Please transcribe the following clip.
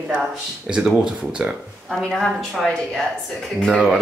Lush. Is it the waterfall tap? I mean, I haven't tried it yet, so it could No, I